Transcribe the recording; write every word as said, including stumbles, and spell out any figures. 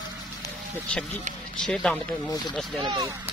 ये छग्गी छे दांत पे मुंह से दस देने भाई।